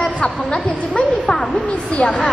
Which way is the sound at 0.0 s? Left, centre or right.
Left.